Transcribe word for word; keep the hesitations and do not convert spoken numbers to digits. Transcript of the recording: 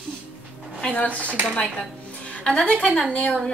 I know she don't like that. Another kind of nail.